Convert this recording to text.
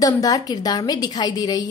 दमदार किरदार में दिखाई दे रही है।